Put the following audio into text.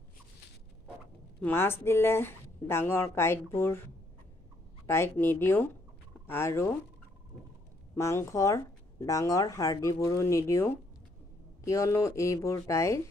মাছ দিলে ডাঙৰ কাঁইটবোৰ তাইক নিদিওঁ আৰু মাংসৰ ডাঙৰ হাৰ্ডিবোৰো নিদিওঁ, কিয়নো এইবোৰ তাইৰ।